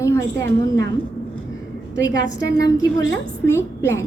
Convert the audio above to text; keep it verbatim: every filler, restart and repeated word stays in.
হয়তো এমন নাম। তো এই গাছটার নাম কি বললাম? Snake plant.